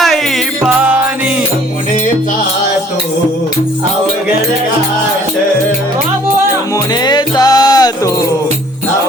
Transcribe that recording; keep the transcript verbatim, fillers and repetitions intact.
नाही पाणी. यमुनेचा तो अवघड घाट. यमुनेचा तो.